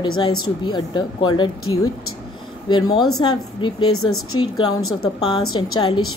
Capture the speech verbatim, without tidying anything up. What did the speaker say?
Desires to be a, called a duet, where malls have replaced the street grounds of the past and childish.